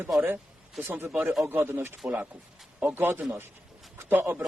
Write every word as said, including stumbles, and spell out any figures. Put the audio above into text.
Wybory to są wybory o godność Polaków. O godność. Kto obroni